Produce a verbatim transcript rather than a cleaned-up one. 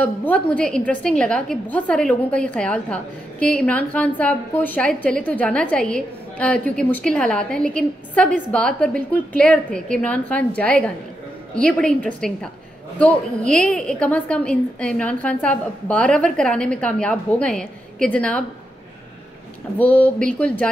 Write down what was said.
बहुत मुझे इंटरेस्टिंग लगा कि बहुत सारे लोगों का ये ख्याल था कि इमरान खान साहब को शायद चले तो जाना चाहिए क्योंकि मुश्किल हालात हैं, लेकिन सब इस बात पर बिल्कुल क्लियर थे कि इमरान खान जाएगा नहीं। ये बड़े इंटरेस्टिंग था। तो ये कम अज़ कम इमरान खान साहब बावर कराने में कामयाब हो गए हैं कि जनाब वो बिल्कुल।